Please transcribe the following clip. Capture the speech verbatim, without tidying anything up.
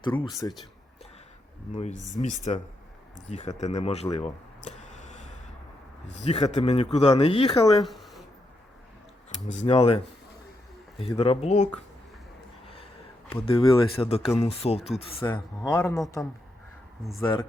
Трусить. Ну і з місця їхати неможливо. Їхати ми нікуди не їхали. Зняли гідроблок. Подивилися до конусов, тут все гарно там. Зеркало.